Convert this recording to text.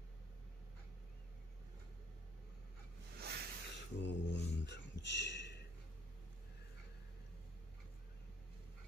소원 성취.